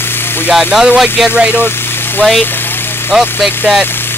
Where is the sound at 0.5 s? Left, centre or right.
Centre.